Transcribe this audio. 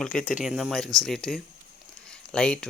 உங்களுக்கே தெரியும் எந்த மாதிரி இருக்குன்னு சொல்லிட்டு. லைட்.